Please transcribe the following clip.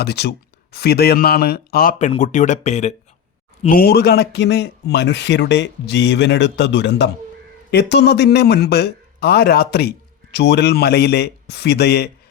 സാധിച്ചു. ഫിദയെന്നാണ് ആ പെൺകുട്ടിയുടെ പേര്. നൂറുകണക്കിന് മനുഷ്യരുടെ ജീവനെടുത്ത ദുരന്തം എത്തുന്നതിന് മുൻപ് ആ രാത്രി ചൂരൽമലയിലെ ഫിദയെ